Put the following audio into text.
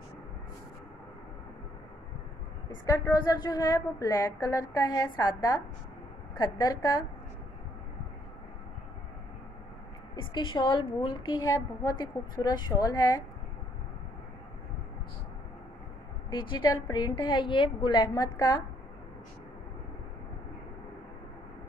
इसका ट्राउज़र जो है वो ब्लैक कलर का है, सादा खद्दर का। इसकी शॉल वूल की है, बहुत ही खूबसूरत शॉल है। डिजिटल प्रिंट है ये गुल अहमद का।